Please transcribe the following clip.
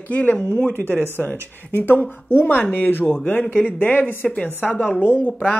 Aqui ele é muito interessante. Então, o manejo orgânico ele deve ser pensado a longo prazo.